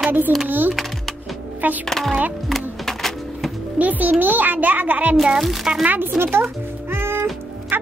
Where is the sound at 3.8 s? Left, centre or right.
Right.